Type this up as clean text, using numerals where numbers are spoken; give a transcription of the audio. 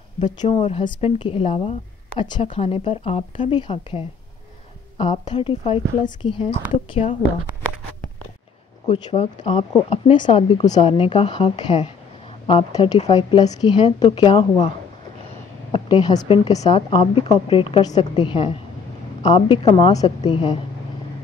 बच्चों और हस्बैंड के अलावा अच्छा खाने पर आपका भी हक है। आप 35 प्लस की हैं तो क्या हुआ? कुछ वक्त आपको अपने साथ भी गुजारने का हक है। आप 35 प्लस की हैं तो क्या हुआ? अपने हस्बैंड के साथ आप भी कोऑपरेट कर सकती हैं, आप भी कमा सकती हैं।